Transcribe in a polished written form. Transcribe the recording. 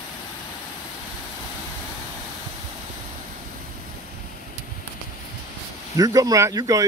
You can come around. You go.